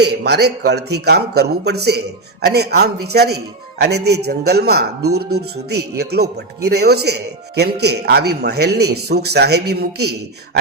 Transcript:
મારે કળથી કામ કરવું પડશે. અને આમ વિચારી અને તે જંગલમાં દૂર દૂર સુધી એકલો ભટકી રહ્યો છે, કેમ કે આવી મહેલની સુખ સાહેબી મૂકી.